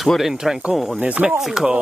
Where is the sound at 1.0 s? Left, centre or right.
Right.